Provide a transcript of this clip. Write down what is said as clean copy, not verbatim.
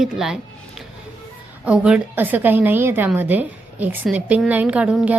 घेतला आहे. अवघड असं काही नाही आहे त्यामध्ये. एक स्निपिंग लाईन काढून घ्या.